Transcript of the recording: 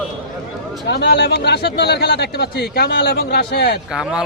কামাল এবং রাশেদ মালের খেলা দেখতে পাচ্ছি। কামাল এবং রাশেদ। কামাল।